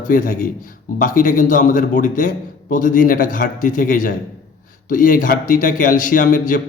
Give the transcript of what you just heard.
পেয়ে থাকি। বাকিটা কিন্তু আমাদের বডিতে প্রতিদিন একটা ঘাটতি থেকে যায়। তো এই ঘাটতিটা ক্যালসিয়ামের যে